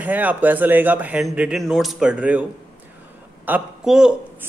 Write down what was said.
है, आपको ऐसा लगेगा आप hand written notes पढ़ रहे हो। आपको।